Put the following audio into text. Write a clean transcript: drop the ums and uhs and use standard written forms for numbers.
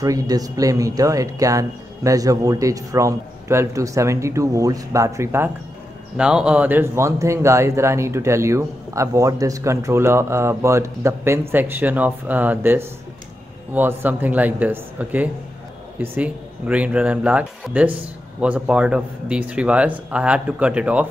Display meter. It can measure voltage from 12 to 72 volts battery pack. Now there's one thing guys that I need to tell you. I bought this controller, but the pin section of this was something like this. Okay, you see, green, red and black. This was a part of these three wires. I had to cut it off.